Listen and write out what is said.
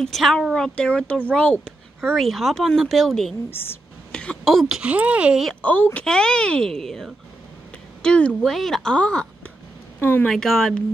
Tower up there with the rope. Hurry, hop on the buildings. Okay, okay. Dude, wait up. Oh my god.